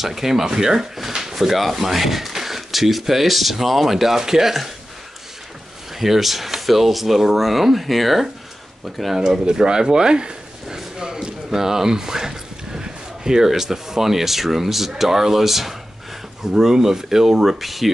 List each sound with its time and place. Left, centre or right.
0.0 s speech: centre
5.9 s speech: centre
9.2 s a sound: right
13.5 s speech: centre